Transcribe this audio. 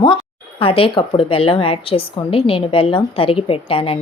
అదే కప్పుడు బెల్లం యాడ్ చేసుకోండి. నేను బెల్లం తరిగి పెట్టానండి.